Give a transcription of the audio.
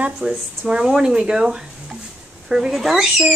Indianapolis. Tomorrow morning we go for readoption.